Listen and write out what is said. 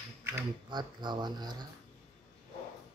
Keempat lawan arah.